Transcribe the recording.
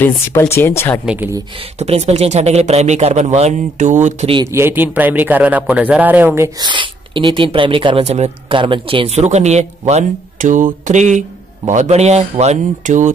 Principal chain छांटने के लिए। तो प्रिंसिपल चेन छांटने के लिए प्राइमरी कार्बन 1 2 3, यही तीन प्राइमरी कार्बन आपको नजर आ रहे होंगे। इन्हीं तीन प्राइमरी कार्बन से हमें कार्बन चेन शुरू करनी है। 1 2 3, बहुत बढ़िया है। 1 2।